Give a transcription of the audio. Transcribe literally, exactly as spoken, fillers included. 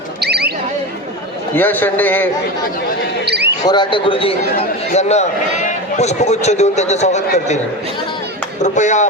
यश शेंडे हे कोराटे गुरुजी यांना पुष्पगुच्छ देऊन त्यांचे स्वागत करतील. कृपया.